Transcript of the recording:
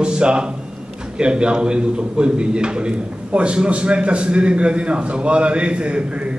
Sa che abbiamo venduto quel biglietto lì. Poi se uno si mette a sedere in gradinata o va alla rete per